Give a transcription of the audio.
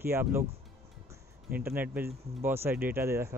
आप लोग इंटरनेट पे बहुत सारे डेटा दे रखा।